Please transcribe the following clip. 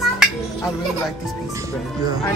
I really like these pieces. Yeah.